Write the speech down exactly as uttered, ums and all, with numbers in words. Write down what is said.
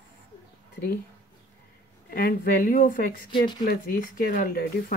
three, and value of x square plus z square already.